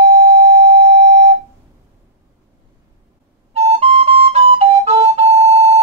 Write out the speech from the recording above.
(no speech)